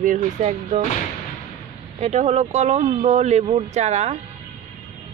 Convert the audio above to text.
বের হয়েছে একদম। এটা হলো কলম্বো লেবুর চারা।